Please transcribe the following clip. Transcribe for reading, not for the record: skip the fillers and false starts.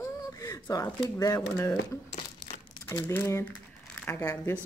So I picked that one up. And then I got this